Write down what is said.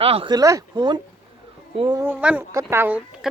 อ้าวขึ้นเลยหูมันกระเต่า